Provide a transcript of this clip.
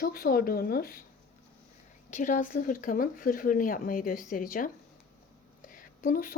Çok sorduğunuz kirazlı hırkamın fırfırını yapmayı göstereceğim. Bunu